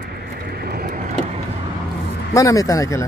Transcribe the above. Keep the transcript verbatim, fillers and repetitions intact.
Mana metan akalar.